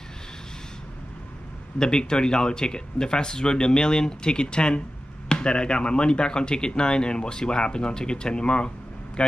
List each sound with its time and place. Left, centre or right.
1.8 s speech: centre